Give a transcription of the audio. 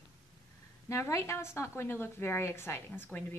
Now right now it's not going to look very exciting. It's going to be